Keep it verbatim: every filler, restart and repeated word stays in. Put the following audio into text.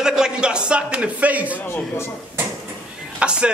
Look like you got socked in the face. I said.